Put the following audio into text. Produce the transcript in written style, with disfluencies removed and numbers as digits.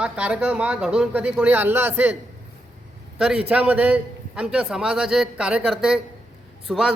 हा कार्यक्रम हा घडून कधी कोणी आणला असेल तर हिच्यामध्ये आमच्या समाजाचे कार्यकर्ते सुभाष.